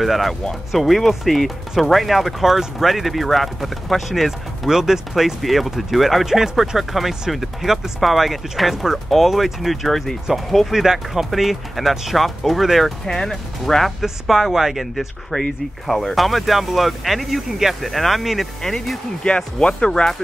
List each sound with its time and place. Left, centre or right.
0.0 s speech: centre
4.6 s speech: centre
10.7 s speech: centre
14.2 s speech: centre
14.8 s speech: centre
18.6 s speech: centre
19.2 s speech: left